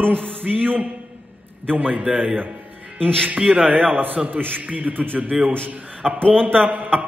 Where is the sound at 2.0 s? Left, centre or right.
Centre.